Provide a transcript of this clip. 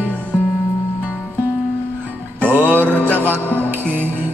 Porta vacche.